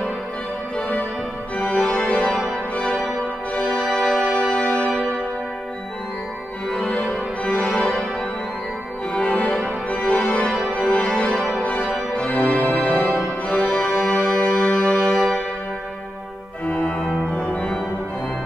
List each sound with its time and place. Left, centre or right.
0.7 s music: left
1.6 s organ: left
2.7 s music: left
3.6 s music: centre
4.4 s music: left
7.0 s music: left
9.1 s music: left
13.5 s organ: left
16.6 s organ: left